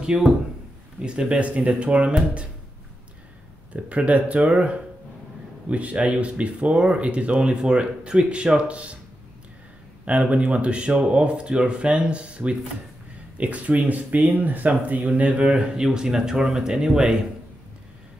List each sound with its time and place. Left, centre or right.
0.0 s speech: centre
3.7 s speech: right
10.0 s speech: right